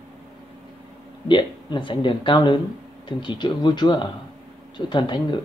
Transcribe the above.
Điện là sảnh đường cao lớn, thường chỉ chỗ vua chúa ở, chỗ thần thánh ngự.